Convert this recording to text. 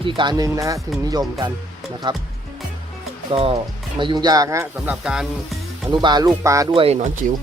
ธีการหนึ่งนะฮะถึงนิยมกันนะครับ ก็ไม่ยุ่งยากฮะสำหรับการ อนุบาลลูกปลาด้วยหนอนจิ๋ว